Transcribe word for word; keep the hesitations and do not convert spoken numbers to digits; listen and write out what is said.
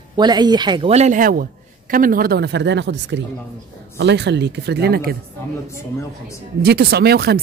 ولا اي حاجة ولا الهوا. كام النهارده وأنا فردانه اخد screen؟ الله يخليك، افرد لنا كده. عامله تسعمية وخمسين. دي تسعمية وخمسين.